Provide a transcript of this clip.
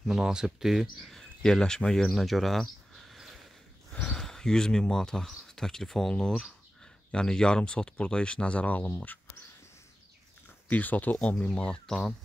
Münasibdir. Yerləşmə yerinə görə 100 min manata təklif olunur. Yəni yarım sot burada heç nəzərə alınmır. Bir sotu 10 min manatdan.